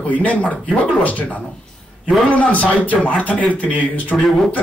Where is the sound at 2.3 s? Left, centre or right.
Left.